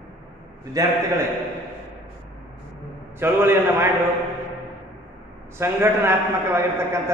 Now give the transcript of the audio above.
ವಿದ್ಯಾರ್ಥಿಗಳೇ ಚಳುವಳಿಯನ್ನು ಮಾಡಿದ್ರು. ಸಂಘಟನಾತ್ಮಕವಾಗಿರ್ತಕ್ಕಂಥ.